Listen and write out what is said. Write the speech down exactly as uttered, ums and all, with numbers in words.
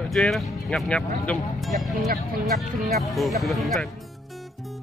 Jual lah. Ngap ngap, jom. Ngap ngap ngap ngap. Oh, sudah sampai.